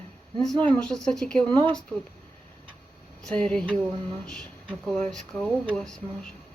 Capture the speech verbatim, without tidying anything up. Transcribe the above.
Не знаю, може, це тільки в нас тут, цей регіон наш, Миколаївська область, може.